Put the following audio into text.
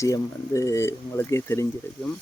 விஷயம் வந்து உங்களுக்கே தெரிஞ்சிருக்கும்.